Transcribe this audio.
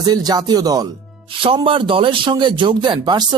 Brazil জাতীয় দল। সোমবার দলের সঙ্গে যোগ দেন।